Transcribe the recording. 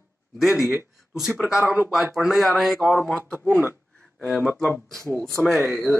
दे दिए। तो उसी प्रकार हम लोग आज पढ़ने जा रहे हैं एक और महत्वपूर्ण मतलब उस समय।